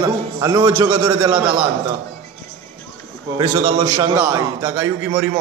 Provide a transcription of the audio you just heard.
Al nuovo giocatore dell'Atalanta, preso dallo Shanghai, Takayuki Morimoto.